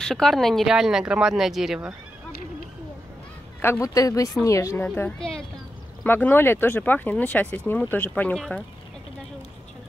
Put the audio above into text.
Шикарное, нереальное, громадное дерево. Как будто бы снежное, да. Вот это. Магнолия тоже пахнет. Ну, сейчас я сниму, тоже понюхаю. Это даже лучше, чем.